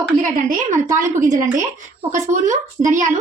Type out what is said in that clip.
ఉల్లిగడ్డ అండి, మన తాలింపు గింజలండి, ఒక స్పూను ధనియాలు.